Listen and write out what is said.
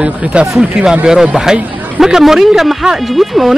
Xitaa fulkii baan beeroo baxay. Marka moringa maxaa Jabuuti ma?